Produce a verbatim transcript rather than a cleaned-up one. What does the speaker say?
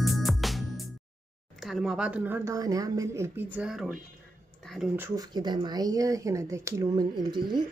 تعالوا مع بعض النهارده هنعمل البيتزا roll. تعالوا نشوف كده معايا. هنا ده كيلو من الدقيق.